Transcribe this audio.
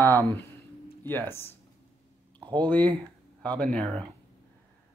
Yes, Holy Habanero.